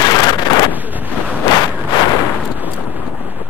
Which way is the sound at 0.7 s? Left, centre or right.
Right.